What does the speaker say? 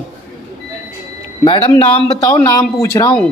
Madam नाम बताओ, नाम पूछ रहा हूँ।